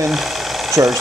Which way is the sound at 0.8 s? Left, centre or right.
Right.